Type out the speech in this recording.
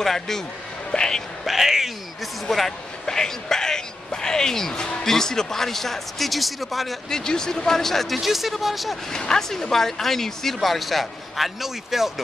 What I do. Bang, bang. This is what I bang, bang, bang. Did you see the body shots? Did you see the body? Did you see the body shots? Did you see the body shot? I seen the body. I ain't even see the body shot. I know he felt them.